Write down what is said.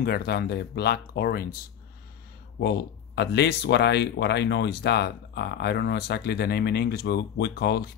Than the black orange. Well, at least what I know is that I don't know exactly the name in English, but we call